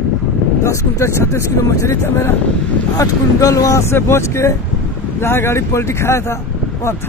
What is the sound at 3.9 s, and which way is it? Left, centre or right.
Speech, left.